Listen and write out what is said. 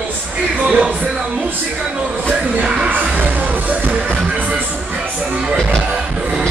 Los ídolos de la música norteña. Desde su casa nueva.